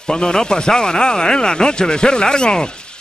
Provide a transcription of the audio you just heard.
Cuando no pasaba nada en la noche de Cerro Largo.